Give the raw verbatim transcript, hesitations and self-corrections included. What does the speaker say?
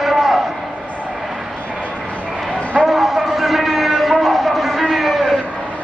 معتصمين معتصمين.